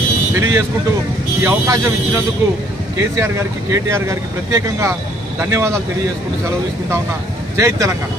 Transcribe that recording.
తెలియజేసుకుంటూ ఈ అవకాశం ఇచ్చినందుకు కేసీఆర్ గారికి, కేటీఆర్ గారికి ప్రత్యేకంగా ధన్యవాదాలు తెలియజేసుకుంటూ సెలవు తీసుకుంటా ఉన్నా. జై తెలంగాణ.